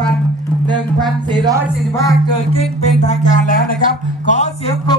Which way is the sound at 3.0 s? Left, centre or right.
Left.